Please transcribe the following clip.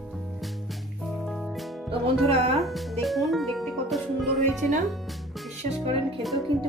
তো বন্ধুরা দেখুন, দেখতে কত সুন্দর হয়েছে না? বিশ্বাস করেন খেতেও কিন্তু।